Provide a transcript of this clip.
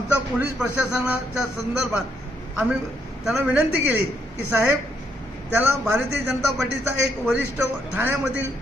आमचा पोलीस प्रशासनाच्या संदर्भात आम्ही त्यांना विनंती केली की साहेब, त्याला भारतीय जनता पार्टीचा एक वरिष्ठ ठाण्यामधील.